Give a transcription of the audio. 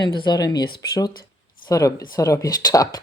Wzorem jest przód, co robię czapkę.